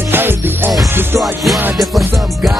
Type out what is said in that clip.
Early age to start grinding for some guy.